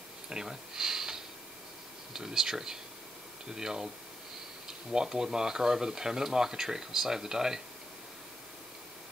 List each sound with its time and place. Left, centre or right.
0.3 s speech: centre